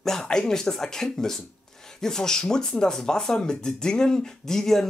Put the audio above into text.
eigentlich das erkennen müssen. Wir verschmutzen das Wasser mit Dingen, die wir